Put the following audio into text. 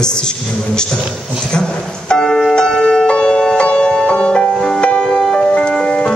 Всички негови неща. И така.